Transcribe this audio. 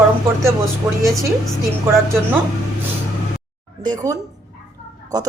গরম করতে বস করিয়েছি স্টিম করার জন্য। দেখুন কত।